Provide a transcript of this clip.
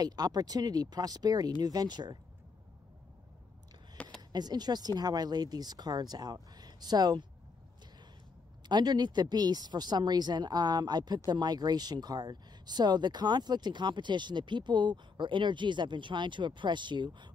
Opportunity, prosperity, new venture. It's interesting how I laid these cards out. So underneath the beast, for some reason, I put the migration card. So the conflict and competition, the people or energies that have been trying to oppress you.